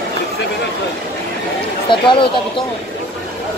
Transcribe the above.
C'est à toi là, t'as.